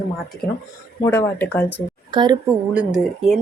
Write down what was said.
மாற்றிக்கணும். முடவாட்டுக்கால் சூப், கருப்பு உளுந்து.